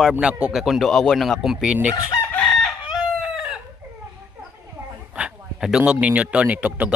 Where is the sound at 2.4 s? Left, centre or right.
Centre.